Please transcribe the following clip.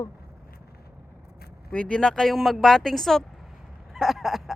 Pwede na kayong magbating sot.